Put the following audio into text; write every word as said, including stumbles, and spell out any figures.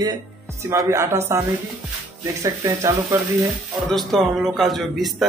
सीमा भी आटा सानेगी, देख सकते हैं चालू कर दी है। और दोस्तों हम लोग का जो बिस्तर।